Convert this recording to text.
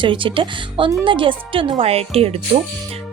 ഒഴിച്ചിട്ട് ഒന്ന് ജസ്റ്റ് ഒന്ന് വഴറ്റിയെടുത്തു.